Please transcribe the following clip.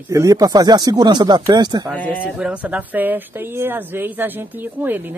Ele ia para fazer a segurança da festa? Fazer a segurança da festa e às vezes a gente ia com ele, né?